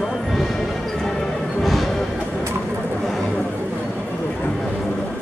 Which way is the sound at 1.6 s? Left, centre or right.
Centre.